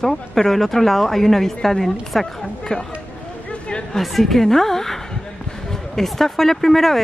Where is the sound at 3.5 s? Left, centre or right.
Left.